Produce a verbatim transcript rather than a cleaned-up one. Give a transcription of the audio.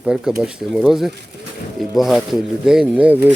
Тепер, бачите, морози, і багато людей не.